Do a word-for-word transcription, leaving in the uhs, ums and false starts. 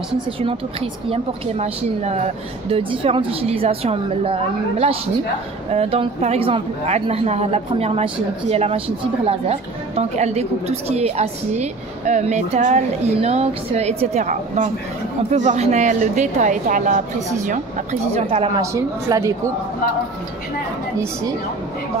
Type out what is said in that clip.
C'est une entreprise qui importe les machines de différentes utilisations من la Chine. Donc, par exemple, عندنا هنا la première machine qui est la machine fibre laser. Donc, elle découpe tout ce qui est acier, métal, inox, et cetera. Donc, on peut voir هنا le détail تاع la précision, la précision تاع la machine, la découpe ici.